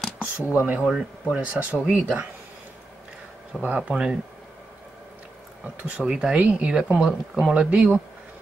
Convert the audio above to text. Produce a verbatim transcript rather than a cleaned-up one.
Suba mejor por esa soguita. So, vas a poner tu soguita ahí y ve como, como les digo.